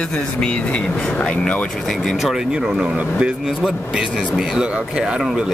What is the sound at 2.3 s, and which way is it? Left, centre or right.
Speech, centre.